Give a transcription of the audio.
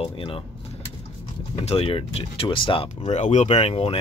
you know, until you're to a stop. A wheel bearing won't